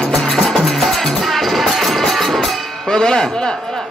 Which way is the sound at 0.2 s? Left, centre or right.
Centre.